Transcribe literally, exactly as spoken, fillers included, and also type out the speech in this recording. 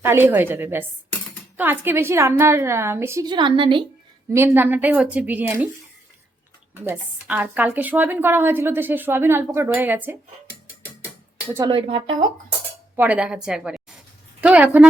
তাহলেই হয়ে যাবে ব্যাস। তো আজকে বেশি রান্নার বেশি কিছু রান্না নেই, মেন রান্নাটাই হচ্ছে বিরিয়ানি ব্যাস। আর কালকে সোয়াবিন করা হয়েছিল, তো সেই সোয়াবিন অল্প করে রয়ে গেছে। তো চলো এই ভাতটা হোক, পরে দেখাচ্ছি একবারে। তো এখন।